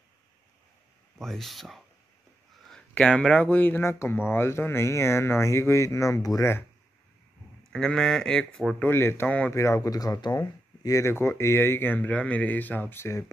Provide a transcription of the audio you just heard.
भाई साहब कैमरा कोई इतना कमाल तो नहीं है, ना ही कोई इतना बुरा है। अगर मैं एक फ़ोटो लेता हूँ और फिर आपको दिखाता हूँ। ये देखो AI camera मेरे हिसाब से।